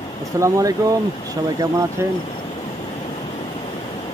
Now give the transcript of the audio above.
আসসালামু আলাইকুম, সবাই কেমন আছেন?